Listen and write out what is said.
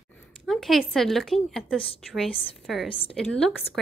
Okay, so looking at this dress first, it looks great.